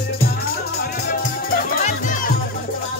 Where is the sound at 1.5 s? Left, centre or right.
Left.